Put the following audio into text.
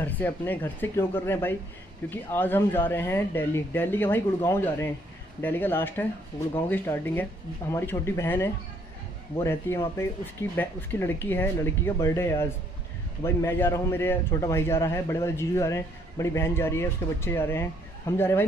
घर से, अपने घर से क्यों कर रहे हैं भाई? क्योंकि आज हम जा रहे हैं दिल्ली। दिल्ली के भाई गुड़गांव जा रहे हैं। दिल्ली का लास्ट है, गुड़गांव की स्टार्टिंग है। हमारी छोटी बहन है, वो रहती है वहाँ पे, उसकी लड़की है, लड़की का बर्थडे है आज। तो भाई मैं जा रहा हूँ, मेरे छोटा भाई जा रहा है, बड़े वाले जीजू जा रहे हैं, बड़ी बहन जा रही है, उसके बच्चे जा रहे हैं, हम जा रहे हैं भाई।